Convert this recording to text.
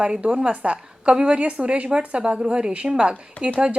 दुपारी 2 वाजता कविवर्य सुरेश भट सभागृह, रेशीमबाग इथं.